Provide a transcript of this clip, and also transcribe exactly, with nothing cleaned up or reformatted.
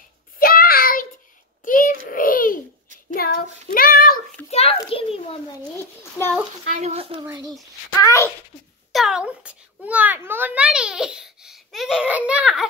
Don't give me! No, no, don't give me more money. No, I don't want more money. I don't want more money. This is enough.